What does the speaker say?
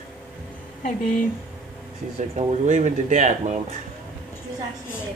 Hi, babe. She's like, I was waving to Dad, Mom. She was actually.